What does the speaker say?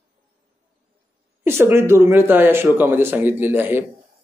ही सगळी दुर्मिळता या श्लोकामध्ये सांगितलेली आहे.